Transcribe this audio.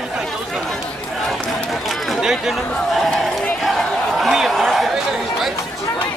Their numbers.